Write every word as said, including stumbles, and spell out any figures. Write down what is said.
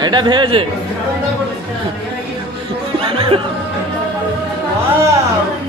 এটা ଭେଜ।